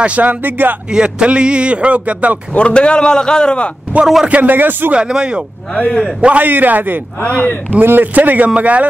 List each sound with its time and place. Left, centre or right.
0.0 s speech: right
0.9 s a man's voice: centre
2.5 s a man's voice: left
4.0 s a man's voice: centre
4.3 s speech: right
4.9 s a man's voice: centre
5.8 s speech: left
6.4 s speech: right
7.2 s speech: left
7.8 s a man's voice: right